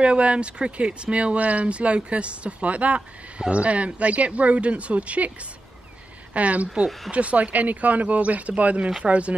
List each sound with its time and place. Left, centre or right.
0.0 s speech: right
6.3 s speech: right